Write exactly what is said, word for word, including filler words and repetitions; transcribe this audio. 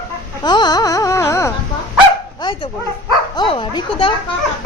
হ্যাঁ, এই তো বলি। ও ভিকু দাও।